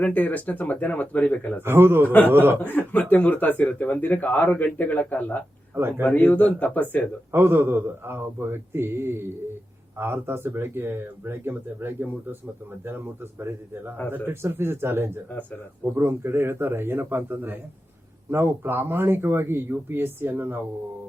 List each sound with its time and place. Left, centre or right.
0.0 s speech: left
1.6 s speech: right
2.6 s speech: left
7.3 s speech: right
14.3 s speech: right